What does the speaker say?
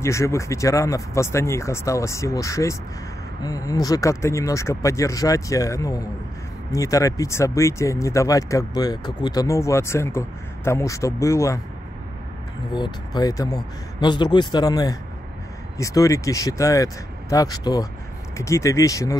Живых ветеранов, в Астане их осталось всего 6. Уже как-то немножко поддержать, ну, не торопить события, не давать как бы какую-то новую оценку тому, что было. Вот, поэтому. Но с другой стороны, историки считают так, что какие-то вещи нужно.